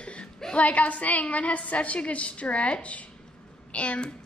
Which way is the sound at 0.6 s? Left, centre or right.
Left.